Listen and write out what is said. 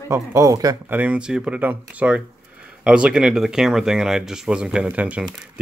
Oh, okay. I didn't even see you put it down. Sorry. I was looking into the camera thing and I just wasn't paying attention.